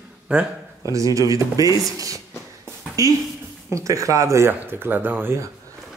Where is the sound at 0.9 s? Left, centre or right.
Right.